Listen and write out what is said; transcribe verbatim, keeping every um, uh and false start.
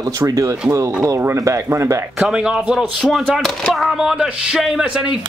Let's redo it. Little, little running back, running back. Coming off, little swanton bomb onto Sheamus, and he